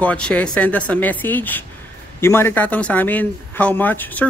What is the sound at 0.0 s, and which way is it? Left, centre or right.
A man's voice, centre.